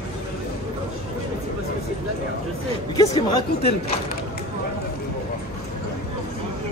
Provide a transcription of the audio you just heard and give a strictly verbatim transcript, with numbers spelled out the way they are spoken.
C'est parce que c'est de la merde, je sais. Mais qu'est-ce qu'elle me raconte, elle?